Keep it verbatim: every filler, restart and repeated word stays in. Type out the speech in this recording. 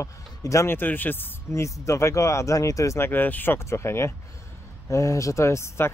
I dla mnie to już jest nic nowego, a dla niej to jest nagle szok trochę, nie? E, że to jest tak.